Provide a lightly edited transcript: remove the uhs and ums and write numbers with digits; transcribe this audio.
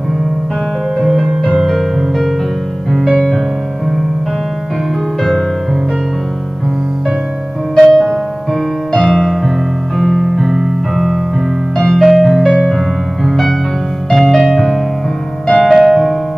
(no speech)